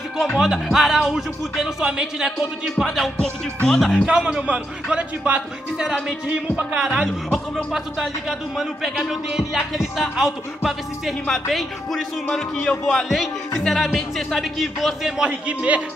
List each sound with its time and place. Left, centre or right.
0.4 s speech: centre
3.6 s speech: centre
3.9 s speech: centre